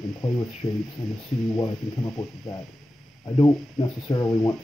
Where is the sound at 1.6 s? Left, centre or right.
Centre.